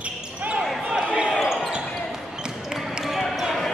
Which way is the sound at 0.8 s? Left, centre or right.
Centre.